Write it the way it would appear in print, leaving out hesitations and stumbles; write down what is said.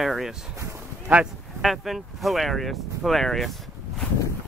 Hilarious. That's effing hilarious. Hilarious.